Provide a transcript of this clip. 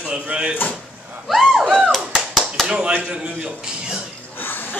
Club, right? Woo! If you don't like that movie, I'll kill you.